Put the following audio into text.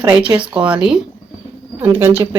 Fry చేసుకోవాలి, అందుకని చెప్పి.